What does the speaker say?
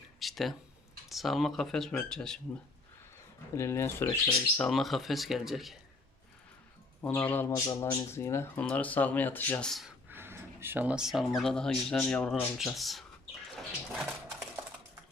İşte salma kafes üreteceğiz şimdi. İlerleyen süreçlerde bir salma kafes gelecek. Onu almaz Allah'ın izniyle. Onları salmaya atacağız. İnşallah salmada daha güzel yavrular alacağız.